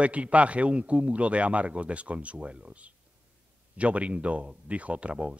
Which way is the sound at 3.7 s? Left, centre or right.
Right.